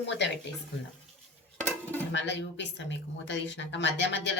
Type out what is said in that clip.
మూత పెట్టేసుకుందాం. మళ్ళీ చూపిస్తాం మీకు మూత తీసినాక. మధ్య మధ్యలో.